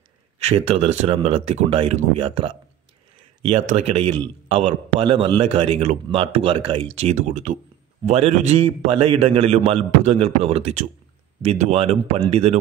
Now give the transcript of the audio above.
ക്ഷേത്ര ദർശനം നടത്തിക്കൊണ്ടായിരുന്നു യാത്ര. യാത്രക്കിടയിൽ അവർ പല നല്ല കാര്യങ്ങളും നാട്ടുകാർക്കായി ചെയ്തു കൊടുത്തു. വരരുചി പലയിടങ്ങളിലും അത്ഭുതങ്ങൾ പ്രവർത്തിച്ചു. വിദ്വാനും പണ്ഡിതനും.